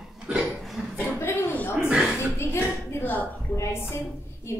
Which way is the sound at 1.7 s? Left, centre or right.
Centre.